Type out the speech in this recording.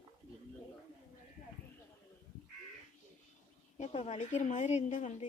ஏப்பா வலிக்கிற மாதிரி இருந்தால் வந்து.